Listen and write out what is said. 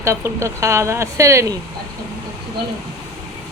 হালকা ফুলকা খাওয়া দাওয়া সেরে নিই। কাজকর্ম করছি বলো।